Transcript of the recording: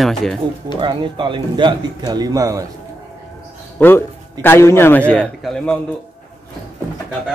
Mas ya. Ukurannya paling enggak 35, Mas. Oh, 35, kayunya Mas ya. 35 untuk.